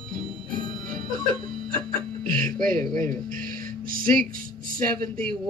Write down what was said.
Wait a minute. 671.